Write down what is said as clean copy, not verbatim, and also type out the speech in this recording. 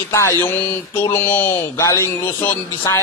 Kita yung tulong mo galing Luzon, Visayas.